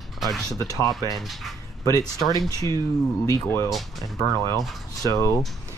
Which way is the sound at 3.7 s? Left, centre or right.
Centre.